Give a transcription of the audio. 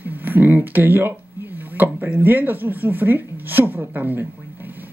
Que yo, comprendiendo su sufrir, sufro también.